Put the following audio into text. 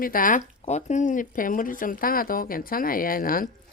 꽃잎에 물이 좀 닿아도 괜찮아요. 얘는.